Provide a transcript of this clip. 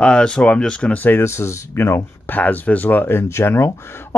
So I'm just going to say this is, you know, Paz Vizsla in general.